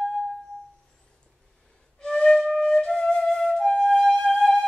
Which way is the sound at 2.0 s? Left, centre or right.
Left.